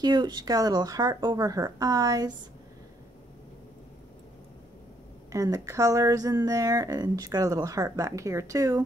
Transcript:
Cute. She got a little heart over her eyes. And the colors in there. And she got a little heart back here too.